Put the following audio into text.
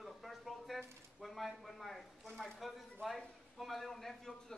The first protest, when my cousin's wife put my little nephew up to the